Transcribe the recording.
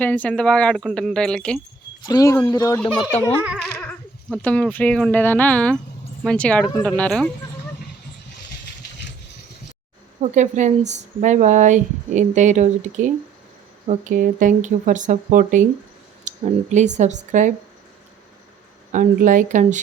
Friends, ఎంత బాగా ఆడుకుంటున్నారు వీళ్ళకి. ఫ్రీగా ఉంది రోడ్డు మొత్తము. మొత్తం ఫ్రీగా ఉండేదానా మంచిగా ఆడుకుంటున్నారు. Okay friends, bye bye. ఇంతే ఈ రోజుకి. Okay, thank you for supporting and please subscribe and like and.